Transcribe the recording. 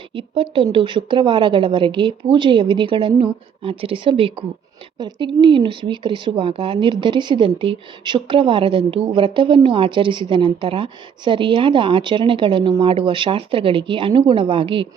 21 ಶುಕ್ರವಾರಗಳವರೆಗೆ ಪೂಜೆಯ ವಿಧಿಗಳನ್ನು ಆಚರಿಸಬೇಕು. ಪ್ರತಿಜ್ಞೆಯನ್ನು ಸ್ವೀಕರಿಸುವಾಗ ನಿರ್ಧರಿಸಿದಂತೆ ಶುಕ್ರವಾರದಂದು ವ್ರತವನ್ನು ಆಚರಿಸಿದ ನಂತರ ಸರಿಯಾದ ಆಚರಣೆಗಳನ್ನು ಮಾಡುವ ಶಾಸ್ತ್ರಗಳಿಗೆ ಅನುಗುಣವಾಗಿ.